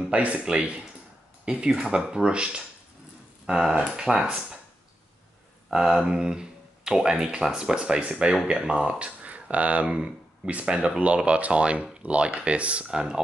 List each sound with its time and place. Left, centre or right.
0.1 s speech: right
5.7 s speech: centre
12.8 s speech: centre